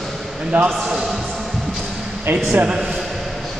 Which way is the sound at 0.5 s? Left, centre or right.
Right.